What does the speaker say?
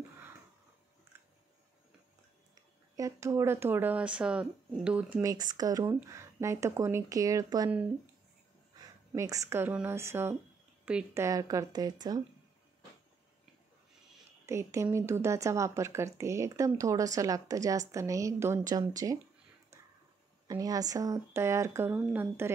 यात थोडं थोडं असं दूध मिक्स करून, नाही तर कोणी केळ पण मिक्स करून असं पीठ तयार करते याचं. तर इथे मी दुधाचा वापर करते, एकदम थोडंसं लागतं, जास्त नाही, 1-2 चमचे. आणि असं तयार करून नंतर.